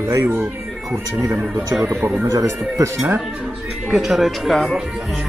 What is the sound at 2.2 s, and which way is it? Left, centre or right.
Speech, right.